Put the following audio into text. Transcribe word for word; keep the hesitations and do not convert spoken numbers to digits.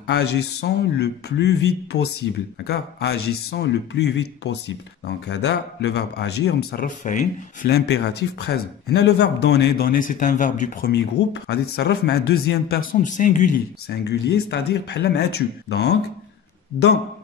Agissons le plus vite possible. D'accord? Agissons le plus vite possible. Donc هذا le verbe agir مصرف فين؟ في l'impératif présent. هنا le verbe donner, donner, c'est un verbe du premier groupe. غادي يتصرف مع deuxième personne singulier. Singulier, c'est-à-dire بحال مع tu. Donc donne.